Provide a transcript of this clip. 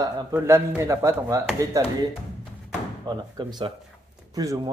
Un peu laminer la pâte, on va l'étaler, voilà, comme ça, plus ou moins.